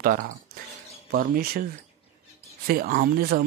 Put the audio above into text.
रहा। परमेश्वर से आमने सामने।